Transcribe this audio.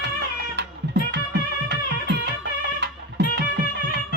(no speech)